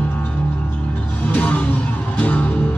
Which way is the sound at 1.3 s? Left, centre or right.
Left.